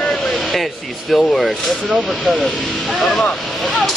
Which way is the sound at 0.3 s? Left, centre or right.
Centre.